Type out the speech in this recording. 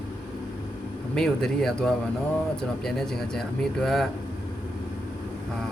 အမေကိုသတိရသွားပါနော်။ ကျွန်တော်ပြန်တဲ့ချိန်ကကျန် အမေအတွက်